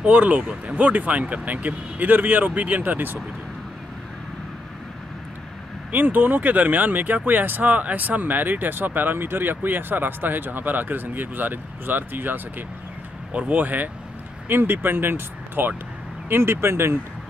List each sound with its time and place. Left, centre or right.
0.0 s speech: right
0.4 s speech: right
5.9 s speech: right
14.5 s speech: right